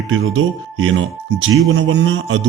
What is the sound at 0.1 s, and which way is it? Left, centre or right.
A man's voice, right.